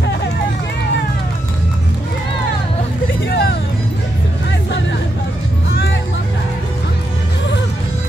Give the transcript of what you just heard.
Yeah. I love that. I love that.